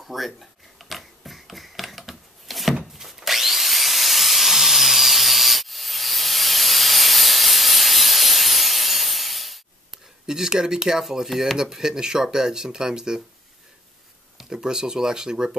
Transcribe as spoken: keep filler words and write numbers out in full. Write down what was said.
Grit. You just gotta be careful. If you end up hitting a sharp edge, sometimes the, the bristles will actually rip